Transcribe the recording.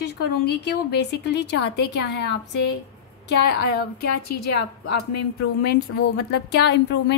करूँगी कि वो बेसिकली चाहते क्या हैं आपसे, क्या क्या चीज़ें आप में इम्प्रूवमेंट्स, वो मतलब क्या इम्प्रूवमेंट।